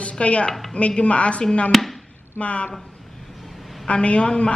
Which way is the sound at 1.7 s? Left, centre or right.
Centre.